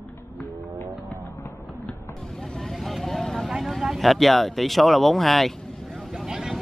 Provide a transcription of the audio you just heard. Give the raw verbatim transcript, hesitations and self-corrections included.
Hết giờ, tỷ số là bốn hai.